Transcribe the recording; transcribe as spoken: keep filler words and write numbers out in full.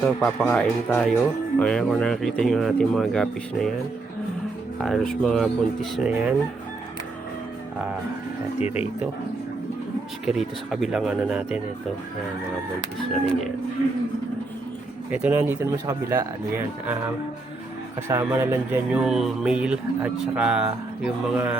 Ito, papakain tayo. Ayan, kung nakikita nyo ating mga guppies na yan. Halos mga buntis na yan. Ah, at dito ito. Maski rito sa kabilang ano natin ito. Ayan, mga buntis na rin yan. Ito na, dito naman sa kabila. Ano yan? Ah, kasama na lang dyan yung male at saka yung mga.